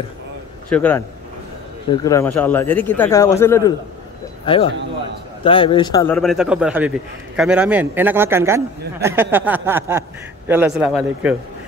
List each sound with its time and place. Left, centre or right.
0.7 s a man's voice: centre